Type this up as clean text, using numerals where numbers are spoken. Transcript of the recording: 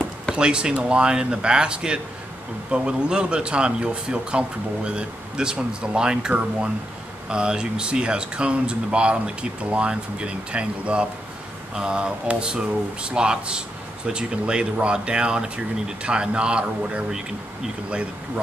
Placing the line in the basket, but with a little bit of time you'll feel comfortable with it. This one's the LineCurve one. As you can see, has cones in the bottom that keep the line from getting tangled up. Also slots so that you can lay the rod down. If you're going to need to tie a knot or whatever, you can lay the